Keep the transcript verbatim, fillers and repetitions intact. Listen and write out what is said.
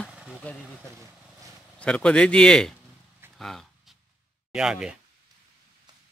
Sir को दे दिए. हाँ, ये आ गया.